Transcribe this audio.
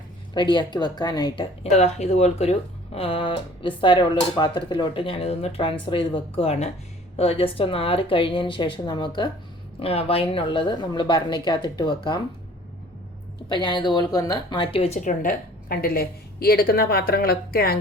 റെഡിയാക്കി വെക്കാനായിട്ട്. ഇതുപോൽക്കൊരു വിസ്താരമുള്ളൊരു പാത്രത്തിലോട്ട് ഞാനിതൊന്ന് ട്രാൻസ്ഫർ ചെയ്ത് വെക്കുകയാണ്. ജസ്റ്റ് ഒന്ന് ആറി കഴിഞ്ഞതിന് ശേഷം നമുക്ക് വൈനിനുള്ളത് നമ്മൾ ഭരണിക്കകത്തിട്ട് വെക്കാം. ഇപ്പം ഞാനിതുപോൽക്കൊന്ന് മാറ്റി വെച്ചിട്ടുണ്ട്. കണ്ടില്ലേ, ഈ എടുക്കുന്ന പാത്രങ്ങളൊക്കെ.